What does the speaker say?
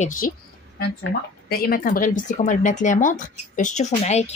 كتجي. هانتوما دائما كنبغي نلبس لكم البنات les montres باش تشوفوا معايا.